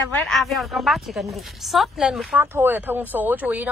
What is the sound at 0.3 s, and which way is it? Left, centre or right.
Speech, centre.